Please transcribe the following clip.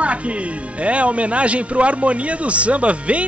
É, homenagem pro Harmonia do Samba. Vem